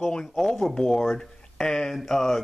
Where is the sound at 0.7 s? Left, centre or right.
Left.